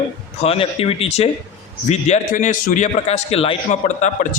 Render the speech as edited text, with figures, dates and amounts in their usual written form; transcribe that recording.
Fun activity છે. વિદ્યાર્થીઓને સૂર્યપ્રકાશ કે લાઇટમાં પડતા પડછાયા.